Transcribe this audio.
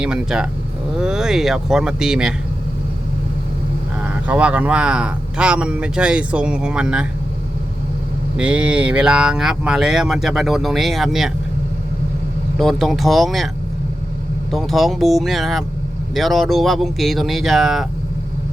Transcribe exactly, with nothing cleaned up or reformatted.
มันจะ เอ้ย เอาค้อนมาตีไหม อ่าเขาว่ากันว่าถ้ามันไม่ใช่ทรงของมันนะ นี่เวลางับมาแล้วมันจะไปโดนตรงนี้ครับเนี่ย โดนตรงท้องเนี่ย ตรงท้องบูมเนี่ยนะครับ เดี๋ยวรอดูว่าบุ้งกีตัวนี้จะ